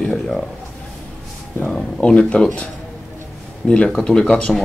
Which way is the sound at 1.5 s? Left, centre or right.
Centre.